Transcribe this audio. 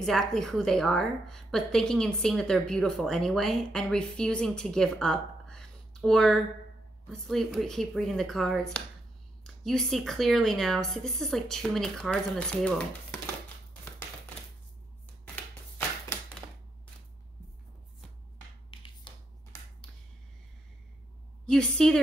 Exactly who they are, but thinking and seeing that they're beautiful anyway and refusing to give up. Or let's keep reading the cards. You see clearly now. See, this is like too many cards on the table. You see their